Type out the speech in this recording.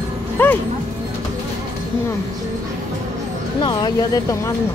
Ay. No. No, yo de tomar no.